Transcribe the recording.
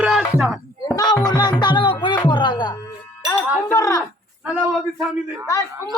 என்ன ஊர்ல இந்த அளவு குழி போடுறாங்க? டேய், கும்பிடுறேன். நல்லா ஓகே சாமி இது. டேய், கும்பிடுறேன்.